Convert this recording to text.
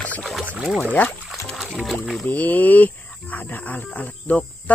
Bersihkan semua ya. Widih, widih, ada alat-alat dokter.